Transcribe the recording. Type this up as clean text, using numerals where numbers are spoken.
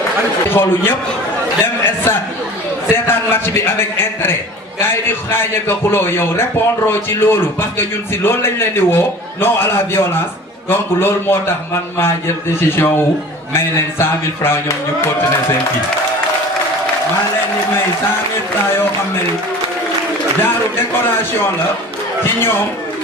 Xolu ñëpp dem stade seetaan match bi avec intérêt. Gars yi di xaañe ko xuloo, yow répondre ci loolu, parce que ñun si loolu lañ leen di woo, non à la violence. Donc loolu moo tax man maa jël décision wu may leen 100 000 francs, ñoom ñu continuer seen kii. Maa leen di may 100 000 francs yoo xam ne genre décoration la ci ñoom.